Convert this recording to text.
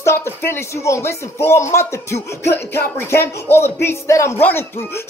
Start to finish, you gon' listen for a month or two. Couldn't comprehend all the beats that I'm running through.